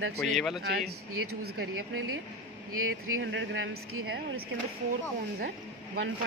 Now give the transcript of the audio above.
कोई ये वाला चाहिए? ये चूज़ करिए अपने लिए। ये 300 ग्राम्स की है और इसके अंदर 4 कोन्स हैं। 1.